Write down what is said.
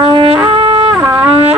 (no speech)